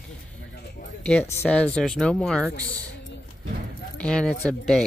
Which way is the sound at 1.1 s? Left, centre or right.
Centre.